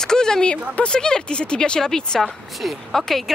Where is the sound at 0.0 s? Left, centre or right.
Centre.